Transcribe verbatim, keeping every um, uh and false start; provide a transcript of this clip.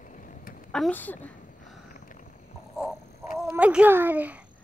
I'm so, oh, oh my god.